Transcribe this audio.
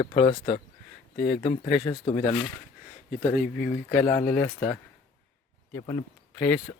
फळ असतं ते एकदम फ्रेश असतो मित्रांनो. इतर विकायला आणलेले असतात ते पण फ्रेश.